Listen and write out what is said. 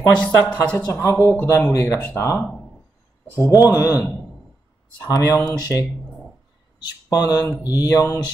객관식 싹 다 채점하고 그 다음에 우리 얘기를 합시다. 9번은 3형식, 10번은 2형식.